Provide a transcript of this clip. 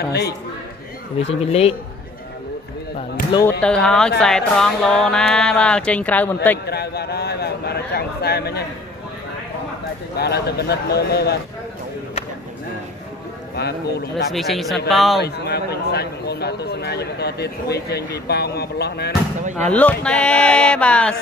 លី វាចេញពីលីបាទលូតទៅហើយខ្សែត្រង់លោណាបាទចេញក្រៅបន្តិច ក្រៅបាទហើយបាទបាទចាំខ្សែមិញបាទឡើយទៅពិនិត្យមើលមើលបាទបាទគូលំដាប់ ស្វីចេញស្មាត់ប៉ោង ស្មើពេញសាច់បងប្អូនបាទទស្សនាជាបន្តទៀតស្វីចេញពីប៉ោងមកប្រឡោះណានេះ លូតណែបាទ។